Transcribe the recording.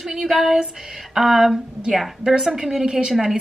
Between you guys. Yeah, there's some communication that needs